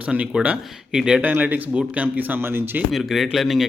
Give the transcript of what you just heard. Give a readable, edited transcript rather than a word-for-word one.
అన్ని కూడా ఈ data analytics boot క్యాంప్కి సంబంధించి మీరు గ్రేట్ లెర్నింగ్.